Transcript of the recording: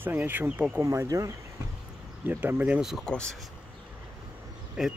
Se han hecho un poco mayor y están vendiendo sus cosas.